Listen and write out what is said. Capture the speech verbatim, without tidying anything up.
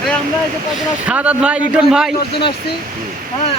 আমরা এই যে কয়জন আসছি? সাদাত ভাই, লিটন ভাই। দশজন আসছি। হ্যাঁ।